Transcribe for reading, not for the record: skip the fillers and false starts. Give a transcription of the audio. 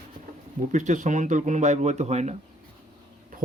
ভূপৃষ্ঠের সমান্তরাল কোনো বায়ু প্রবাহিত হয় না।